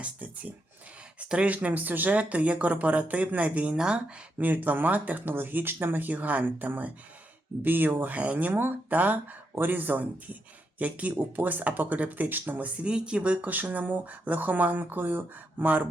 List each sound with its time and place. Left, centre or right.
0.0 s speech: right
4.4 s speech: right